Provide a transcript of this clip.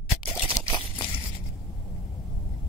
(no speech)